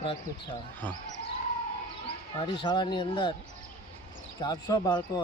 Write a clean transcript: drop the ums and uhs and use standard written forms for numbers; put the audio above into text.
પ્રાથમિક શાળા. મારી શાળાની અંદર 400 બાળકો.